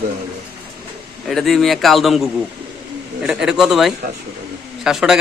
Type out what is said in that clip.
এটা দিয়ে মিয়া কালদম গুগু। এটা কত ভাই? 700 টাকা। 700 টাকা।